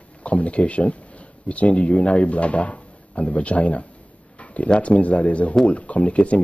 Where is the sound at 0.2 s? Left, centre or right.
Left.